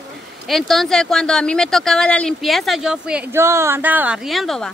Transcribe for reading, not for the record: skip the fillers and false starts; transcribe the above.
Entonces cuando a mí me tocaba la limpieza, yo andaba barriendo, va.